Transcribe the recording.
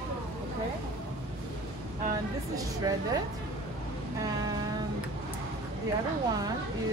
Okay, and this is shredded, and the other one.